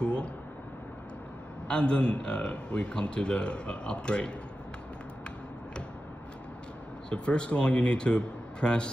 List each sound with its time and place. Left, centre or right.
0.0 s a sound: left
1.7 s a man's voice: left
7.1 s a man's voice: left